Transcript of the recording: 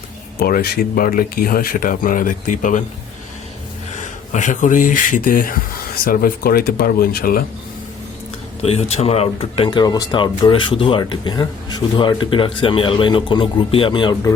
পরে শীত বাড়লে কি হয় সেটা আপনারা দেখতেই পাবেন। আশা করি শীতে সার্ভাইভ করাইতে পারবো ইনশাল্লাহ। তো এই হচ্ছে আমার আউটডোর ট্যাঙ্কের অবস্থা। আউটডোরে শুধু আরটিপি, হ্যাঁ, শুধু আরটিপি রাখছি আমি। অ্যালবাইনো কোনো গ্রুপই আমি আউটডোরে।